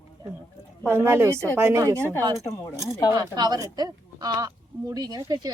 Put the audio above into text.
14 ദിവസം, 15 ദിവസം. കവറിട്ട് മൂടണം. കവറിട്ട് ആ മുടി ഇങ്ങനെ കെട്ടി.